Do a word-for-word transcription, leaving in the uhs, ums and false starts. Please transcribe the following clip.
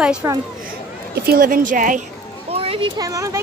Place from if you live in Jay. Or if you came on a vacation.